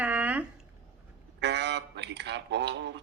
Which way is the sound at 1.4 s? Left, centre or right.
Right.